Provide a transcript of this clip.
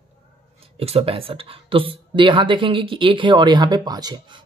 165। तो यहाँ देखेंगे कि 1 है और यहाँ पे 5 है।